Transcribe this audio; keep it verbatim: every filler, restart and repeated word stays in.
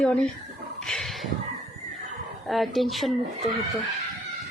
অনেক টেনশন মুক্ত হতো।